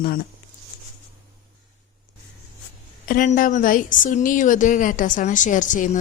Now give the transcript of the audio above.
രണ്ടാമതായി സുന്നി യുവതയുടെ ഡാറ്റാസാണ് ഷെയർ ചെയ്യുന്നത്.